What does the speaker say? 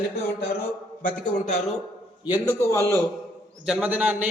చనిపోయి ఉంటారు, బతికి ఉంటారు. ఎందుకు వాళ్ళు జన్మదినాన్ని?